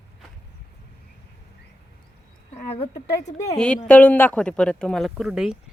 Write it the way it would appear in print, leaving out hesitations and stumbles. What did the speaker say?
अगं तुटायचं बे. ही तळून दाखवते परत तुम्हाला कुरडई.